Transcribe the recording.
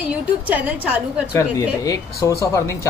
YouTube channel चालू कर चुके थे। एक source of earning.